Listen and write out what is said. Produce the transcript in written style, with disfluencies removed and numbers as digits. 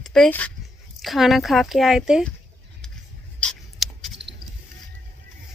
पे खाना खा के आए थे।